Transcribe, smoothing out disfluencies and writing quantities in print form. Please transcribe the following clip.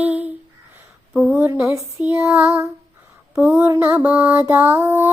പൂർണ്ണസ്യ പൂർണ്ണമാദായ.